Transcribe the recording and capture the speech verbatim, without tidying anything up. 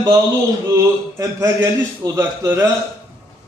Bağlı olduğu emperyalist odaklara.